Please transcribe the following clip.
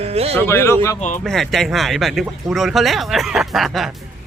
สวยกว่าในรูปครับผม แม่ใจหายแบบนึกว่ากูโดนเขาแล้ว